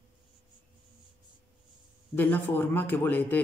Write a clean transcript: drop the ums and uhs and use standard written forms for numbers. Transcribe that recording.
della forma che volete.